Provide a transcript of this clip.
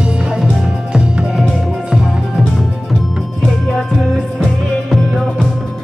내 우산 되어주세요.